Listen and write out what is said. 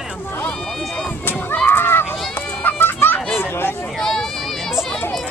Sit back here and then swing.